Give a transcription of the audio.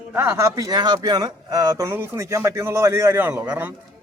Happy, ഞാൻ ഹാപ്പിയാണ്. 90 ദിവസം നിൽക്കാൻ പറ്റിയെന്നുള്ള വലിയ കാര്യമാണല്ലോ. കാരണം